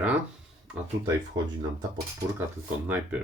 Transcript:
A tutaj wchodzi nam ta podpórka, tylko najpierw.